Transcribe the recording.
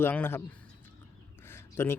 องนะครับ ตัวนี้